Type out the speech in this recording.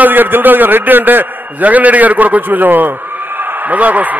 రాజు గారు రెడ్డి అంటే జగన్ రెడ్డి గారు కూడా కొంచెం కొంచెం మజాకు వస్తుంది.